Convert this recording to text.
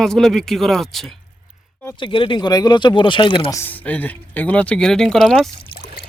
মাছগুলো বিক্রি করা হচ্ছে। হচ্ছে গ্রেডিং করা, এগুলো হচ্ছে বড় সাইজের মাছ। এই যে এগুলো হচ্ছে গ্রেডিং করা মাছ।